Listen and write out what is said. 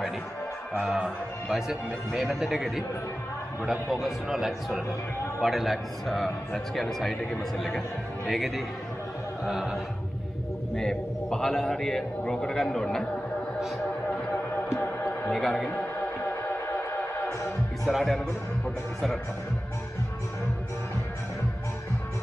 වැඩි. බයිසෙප් මේ මෙතඩ් එකේදී ගොඩක් ෆෝකස් වෙනවා ලැට්ස් වලට. ඔයාලට ලැට්ස් කියන්නේ සයිඩ් එකේ මසල් එක. ඒකෙදි මේ පහළ හරිය ග්‍රෝ කරගන්න ඕන නම් මේක අරගෙන ඉස්සරහට යනකොට පොඩ්ඩක් ඉස්සරහට පහළ.